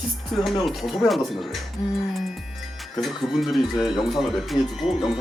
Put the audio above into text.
아티스트 한 명을 더 섭외한다 생각을 해요. 그래서 그분들이 이제 영상을 매핑해주고 영상.